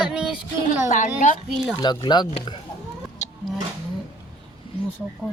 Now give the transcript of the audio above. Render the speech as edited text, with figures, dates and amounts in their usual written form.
Ni eskwela, eskwela. Laglag. Musoko.